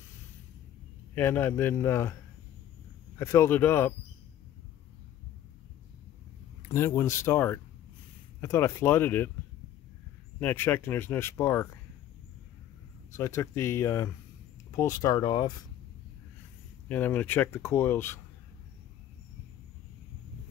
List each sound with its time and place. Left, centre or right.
1.1 s speech: centre
3.2 s speech: centre
6.7 s speech: centre
10.4 s speech: centre
13.1 s speech: centre
16.9 s speech: centre